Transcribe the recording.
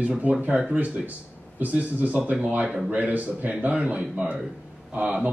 These are important characteristics. Persistence is something like a Redis append-only mode.